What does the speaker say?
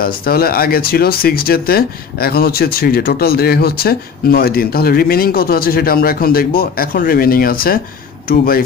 তাহলে আগে ছিল 6 ডেতে, এখন হচ্ছে 3 day, total day হচ্ছে 9 দিন। তাহলে রিমেনিং কত আছে সেটা আমরা এখন দেখব। এখন রিমেনিং আছে 2 বাই।